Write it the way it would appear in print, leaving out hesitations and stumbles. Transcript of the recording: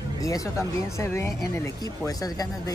Y eso también se ve en el equipo, esas ganas de